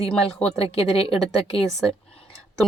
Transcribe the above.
മൽഹോത്രയ്ക്കെതിരെ എടുത്ത കേസ്.